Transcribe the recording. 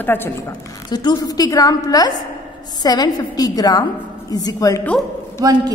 पता चलेगा। So 250 gram plus 750 gram is equal to 1 kg।